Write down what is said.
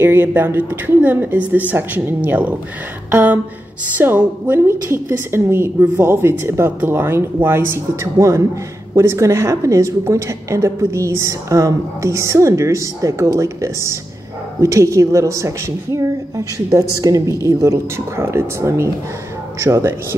Area bounded between them is this section in yellow. So when we take this and we revolve it about the line y is equal to 1, what is going to happen is we're going to end up with these cylinders that go like this. We take a little section here. Actually, that's going to be a little too crowded, so let me draw that here.